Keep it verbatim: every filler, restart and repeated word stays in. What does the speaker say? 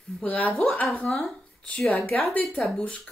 Bravo Arin, tu as gardé ta bouche.